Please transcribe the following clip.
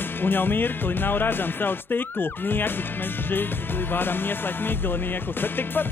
Un jau mirkli nav redzams caur stiklu. Niekus mēs žigli varam ieslēgt migliniekus. Bet tikpat.